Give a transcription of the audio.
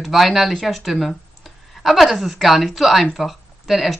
Weinerlicher Stimme. Aber das ist gar nicht so einfach, denn er